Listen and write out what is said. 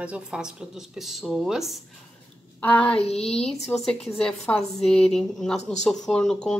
Mas eu faço para duas pessoas. Aí, se você quiser fazer no seu forno.